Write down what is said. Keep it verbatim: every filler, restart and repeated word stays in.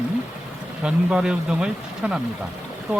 견과류 등을 추천합니다.